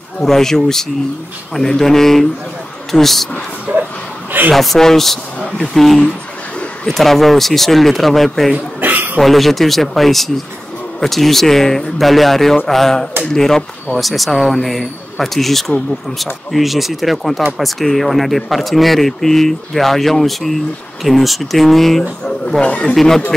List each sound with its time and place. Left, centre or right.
0.2 s speech: centre
3.7 s a sound: right
4.6 s a man's voice: centre
6.9 s speech: centre
8.8 s a sound: right
9.2 s speech: centre
13.9 s speech: centre
22.6 s speech: left
22.9 s speech: centre